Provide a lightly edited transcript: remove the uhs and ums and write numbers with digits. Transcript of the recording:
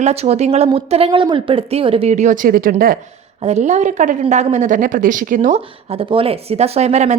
ചോദ്യങ്ങളും ഉത്തരങ്ങളും ഉൾപ്പെടുത്തി ഒരു വീഡിയോ ചെയ്തിട്ടുണ്ട്. അതെല്ലാവരും കണ്ടിട്ടുണ്ടാകുമെന്ന് തന്നെ പ്രതീക്ഷിക്കുന്നു. അതുപോലെ സീതാ സ്വയംവരം.